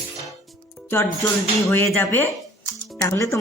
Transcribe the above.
চটজলদি হয়ে যাবে। তাহলে।